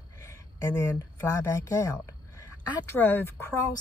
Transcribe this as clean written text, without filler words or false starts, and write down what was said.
and then fly back out. I drove cross